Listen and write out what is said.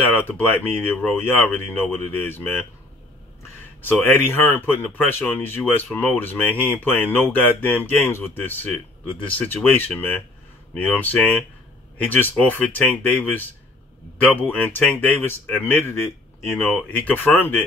Shout out to Black Media Row. Y'all already know what it is, man. So Eddie Hearn putting the pressure on these U.S. promoters, man. He ain't playing no goddamn games with this shit, with this situation, man. You know what I'm saying? He just offered Tank Davis double, and Tank Davis admitted it. You know, he confirmed it.